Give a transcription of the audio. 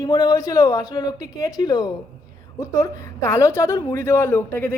মনে হয়েছিল? আসলে লোকটি কে ছিল? উত্তর, কালো চাদর মুড়ি দেওয়া লোকটাকে।